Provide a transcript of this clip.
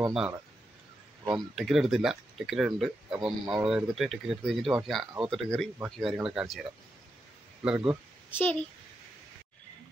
വന്നതാണ്. അപ്പം ടിക്കറ്റ് എടുത്തില്ല, ടിക്കറ്റ് ഉണ്ട്. അപ്പം അവിടെ എടുത്തിട്ട് ടിക്കറ്റ് എടുത്ത് കഴിഞ്ഞിട്ട് ബാക്കി അകത്തോട്ട് കയറി ബാക്കി കാര്യങ്ങളൊക്കെ കാണിച്ചു തരാം. എല്ലാവർക്കും ശരി.